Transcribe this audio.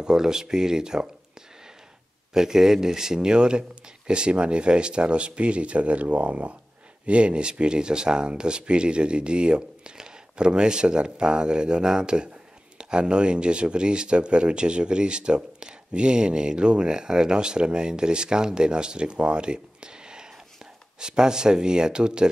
Con lo Spirito, perché è nel Signore che si manifesta lo Spirito dell'uomo. Vieni Spirito Santo, Spirito di Dio, promesso dal Padre, donato a noi in Gesù Cristo e per Gesù Cristo. Vieni, illumina le nostre menti, riscalda i nostri cuori, spazza via tutte